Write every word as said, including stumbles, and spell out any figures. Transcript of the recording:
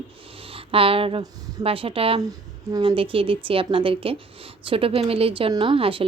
আর বাসাটা দেখিয়ে দিচ্ছি আপনাদেরকে, ছোট ফ্যামিলির জন্য আসলে।